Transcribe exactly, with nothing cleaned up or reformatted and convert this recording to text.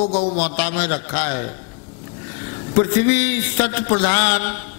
गौ माता में रखा है। पृथ्वी सत प्रधान।